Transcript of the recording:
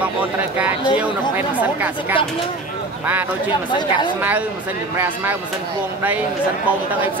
បងប្អូនត្រូវការជាវនៅប្រភេទម៉ាស៊ីនកសិកម្ម បាទ ដូចជាម៉ាស៊ីនកាត់ស្មៅ ម៉ាស៊ីនចម្រាស្មៅ ម៉ាស៊ីនខួងដី ម៉ាស៊ីនបូមទឹកអី។